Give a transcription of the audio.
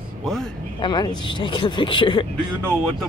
What? I might have just taken a picture. Do you know what the